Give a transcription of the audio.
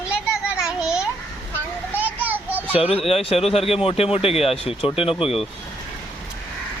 चांगले दगड आहे, चांगले दगड. शरू, या शरू सारखे मोठे मोठे घे आशू, छोटे नको घेऊ.